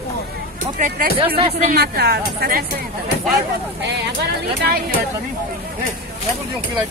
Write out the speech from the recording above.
Comprei 3 quilos de curumatá. 60. É, agora liga aí. Pega um de 1 quilo aí.